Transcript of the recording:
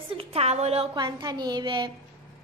Sul tavolo quanta neve.